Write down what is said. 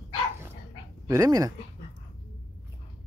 Vereyim mi yine?